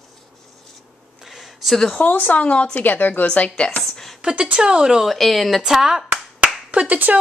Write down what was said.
So the whole song all together goes like this. Put the turtle in the top, put the